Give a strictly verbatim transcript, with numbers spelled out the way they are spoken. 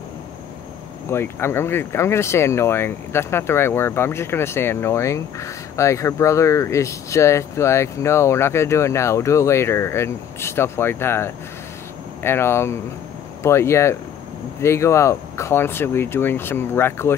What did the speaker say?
Like, I'm, I'm gonna, I'm gonna say annoying. That's not the right word, but I'm just gonna say annoying. Like, her brother is just like, no, we're not gonna do it now, we'll do it later, and stuff like that. And, um, but yet, they go out constantly doing some reckless